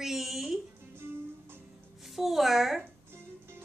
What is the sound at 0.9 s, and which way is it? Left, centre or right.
Music, right.